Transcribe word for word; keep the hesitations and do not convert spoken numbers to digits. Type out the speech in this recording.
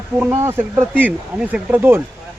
पूर्ण सेक्टर तीन आणि सेक्टर दोन.